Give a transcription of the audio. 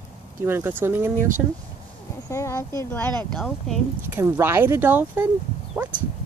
Do you want to go swimming in the ocean? I can ride a dolphin. You can ride a dolphin? What?